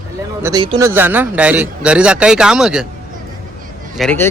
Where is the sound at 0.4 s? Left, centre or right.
Centre.